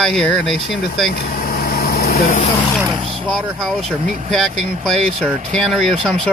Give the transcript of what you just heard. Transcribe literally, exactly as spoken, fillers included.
Here, and they seem to think that it's some sort of slaughterhouse or meat packing place or tannery of some sort.